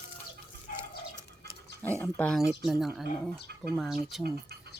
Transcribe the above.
Ay, ang pangit na ng ano, pumangit yung